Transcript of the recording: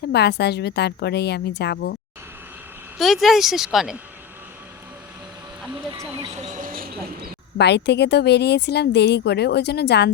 বাস আসবে তারপরেই আমি যাব। তুই যাইছিস কনে? আমি যাচ্ছি আমার শ্বশুর বাড়ি। বাড়ি থেকে তো বেরিয়েছিলাম দেরি করে, ওই জন্য যান।